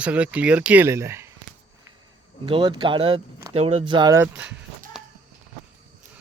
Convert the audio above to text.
सगळं क्लिअर केलेलं आहे. गवत काढत तेवढंच जाळत.